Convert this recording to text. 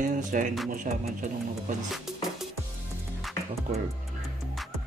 Yan siya, hindi mo siya masyadong mapapansin. Pa-curve.